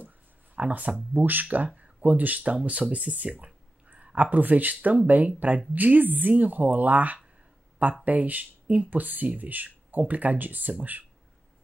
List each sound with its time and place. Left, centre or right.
0.6 s speech: right